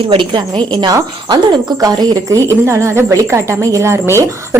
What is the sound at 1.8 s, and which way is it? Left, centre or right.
Speech, right.